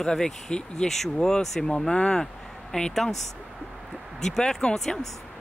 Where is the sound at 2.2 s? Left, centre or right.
Centre.